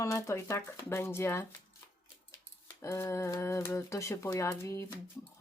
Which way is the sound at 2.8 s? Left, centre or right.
Left.